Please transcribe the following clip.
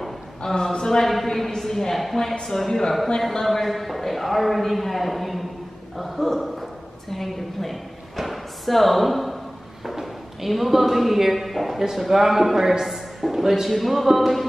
Somebody previously had plants, so if you are a plant lover, they already have you a hook to hang your plant. So you move over here, disregard my purse, but you move over